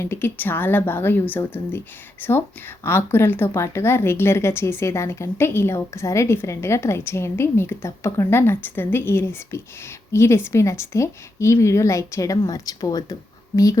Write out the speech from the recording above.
ఇంటికి చాలా బాగా యూజ్ అవుతుంది. సో ఆకుకూరలతో పాటుగా రెగ్యులర్గా చేసేదానికంటే ఇలా ఒక్కసారి డిఫరెంట్గా ట్రై చేయండి, మీకు తప్పకుండా నచ్చుతుంది ఈ రెసిపీ. ఈ రెసిపీ నచ్చితే ఈ వీడియో లైక్ చేయడం మర్చిపోవద్దు. మీకు.